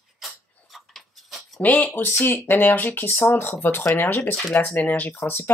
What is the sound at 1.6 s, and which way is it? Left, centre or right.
Speech, left.